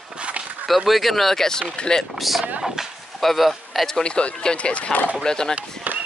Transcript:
But we're gonna get some clips. Whether Ed's gone, he's going to get his camera probably, I don't know.